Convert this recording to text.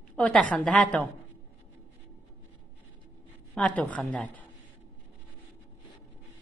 ئەو تا خەندە هاتەوە. هاتەوە خەندات.